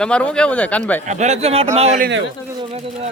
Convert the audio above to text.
તમારું શું કેવું છે કાનભાઈ? ભરત જો માટો માવો લઈને આવ્યો.